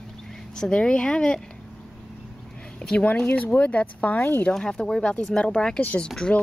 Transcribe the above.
So there you have it. If you want to use wood, that's fine. You don't have to worry about these metal brackets. Just drill